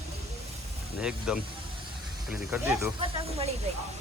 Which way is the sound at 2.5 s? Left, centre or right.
Centre.